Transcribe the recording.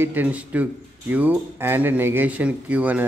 Tends to Q and negation Q అని.